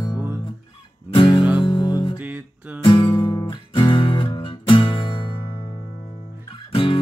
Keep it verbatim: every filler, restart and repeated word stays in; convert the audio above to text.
Merah putih.